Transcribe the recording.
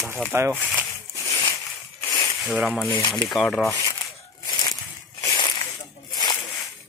भाषा तायो। एवरा मनी हांडी काड़रा।